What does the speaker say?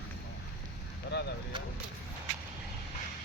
வராதா வெளியே?